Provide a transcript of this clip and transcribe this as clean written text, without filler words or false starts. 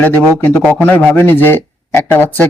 দেবো, কিন্তু কখনোই ভাবিনি যে একটা বাচ্চা।